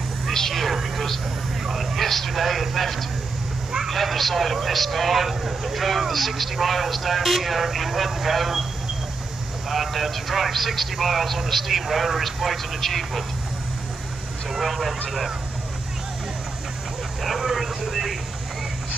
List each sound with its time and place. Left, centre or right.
0.3 s a sound: centre
1.7 s a man's voice: centre
9.7 s a man's voice: centre
14.6 s a man's voice: centre
17.2 s vehicle: centre